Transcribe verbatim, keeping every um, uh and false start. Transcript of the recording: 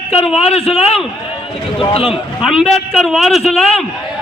అంబేద్కర్ వారసులం, అంబేద్కర్ వారసులం.